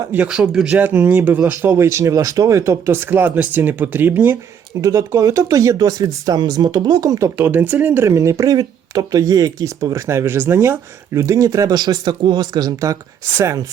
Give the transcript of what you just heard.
Якщо бюджет ніби влаштовує чи не влаштовує, тобто складності не потрібні додаткові, тобто є досвід там з мотоблоком, тобто один циліндр, ремінний привід, тобто є якісь поверхневі вже знання, людині треба щось такого, скажімо так, сенсу.